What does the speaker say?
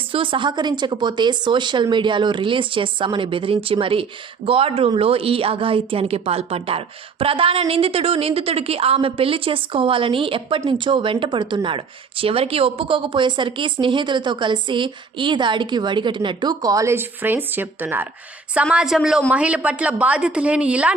సహకరించకపోతే social మీడియాలో release చేస్తామని బెదిరించి మరీ గాడ్ రూమ్లో ఈ అఘాయిత్యానికి పాల్పడ్డారు. ప్రధాన నిందితుడికి ఆమె పెళ్లి చేసుకోవాలని ఎప్పటినుంచో వెంట పడుతున్నాడు. చివరికి ఒప్పుకోకపోయేసరికి స్నేహితులతో కలిసి ఈ దాడికి వడిగట్టినట్టు కాలేజ్ ఫ్రెండ్స్ చెప్తున్నారు. సమాజంలో మహిళ పట్ల బాధ్యత లేని ఇలాంటి